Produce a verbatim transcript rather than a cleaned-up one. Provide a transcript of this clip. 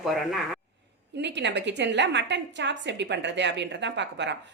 போகிறோன்னா, இன்றைக்கி நம்ம கிச்சனில் மட்டன் சாப்ஸ் எப்படி பண்ணுறது அப்படின்றதான் பார்க்க போகிறோம்.